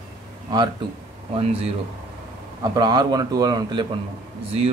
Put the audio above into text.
R2 1 0. அப்புறம் R1 2வால் multiply பண்ணணும். 0.